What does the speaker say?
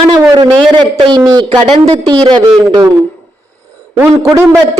ஒரு நேரத்தை நீ கடந்து தீர வேண்டும். உன் குடும்பத்தில்.